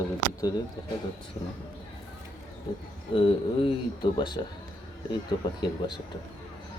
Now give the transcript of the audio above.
ভিতরে দেখা যাচ্ছে না। ওই তো বাসা, এই তো পাখির বাসাটা।